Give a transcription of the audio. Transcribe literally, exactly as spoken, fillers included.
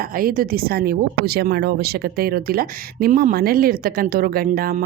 ಐದು ದಿವಸ ನೀವು ಪೂಜೆ ಮಾಡೋ ಅವಶ್ಯಕತೆ ಇರೋದಿಲ್ಲ. ನಿಮ್ಮ ಮನೆಯಲ್ಲಿರ್ತಕ್ಕಂಥವ್ರು ಗಂಡ.